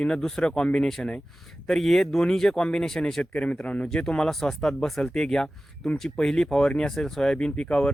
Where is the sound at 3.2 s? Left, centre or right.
Left.